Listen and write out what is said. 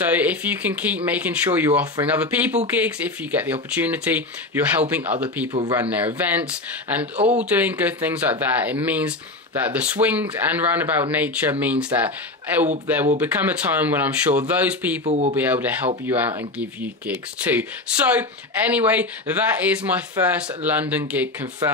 So if you can keep making sure you're offering other people gigs, if you get the opportunity, you're helping other people run their events and all doing good things like that, it means that the swings and roundabout nature means that there will become a time when I'm sure those people will be able to help you out and give you gigs too. So anyway, that is my first London gig confirmed.